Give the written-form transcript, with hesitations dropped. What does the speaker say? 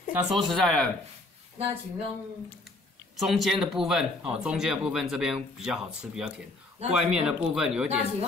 那说实在的，中间的部分哦，中间的部分这边比较好吃，比较甜，外面的部分有一点。